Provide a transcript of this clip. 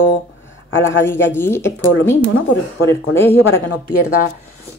A la Jadilla allí es por lo mismo, ¿no? Por el colegio, para que no pierda.